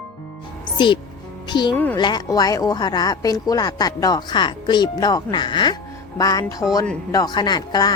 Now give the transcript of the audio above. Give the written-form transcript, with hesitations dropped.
10 Pink และ White โอฮาระเป็นกุหลาบตัดดอกค่ะ กลีบดอกหนา บานทน ดอกขนาดกลาง